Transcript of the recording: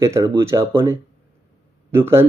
કે તરબૂચ આપો ને. દુકાન.